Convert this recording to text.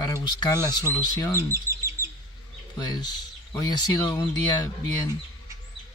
Para buscar la solución. Pues hoy ha sido un día bien.